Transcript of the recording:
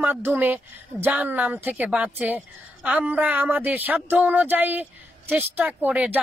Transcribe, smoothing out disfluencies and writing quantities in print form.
মাধ্যমে জাহান্নাম থেকে বাঁচে। আমরা আমাদের সাধ্য অনুযায়ী চেষ্টা করে।